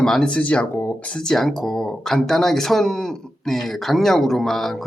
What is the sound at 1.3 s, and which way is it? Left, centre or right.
A man's voice, centre.